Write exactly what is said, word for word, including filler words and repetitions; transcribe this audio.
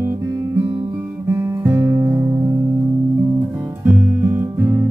(no speech)